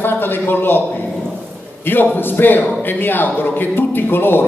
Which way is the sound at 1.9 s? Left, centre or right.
Left.